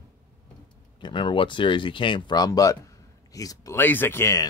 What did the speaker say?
Can't remember what series he came from, but he's Blaziken.